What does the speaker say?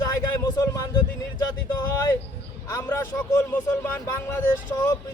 জায়গায় মুসলমান যদি নির্যাতিত হয়, আমরা সকল মুসলমান বাংলাদেশ সহ।